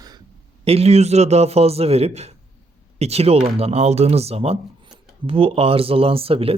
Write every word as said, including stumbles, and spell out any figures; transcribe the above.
elli yüz lira daha fazla verip ikili olandan aldığınız zaman bu arızalansa bile.